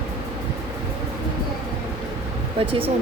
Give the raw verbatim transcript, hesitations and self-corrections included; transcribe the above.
પછી શું?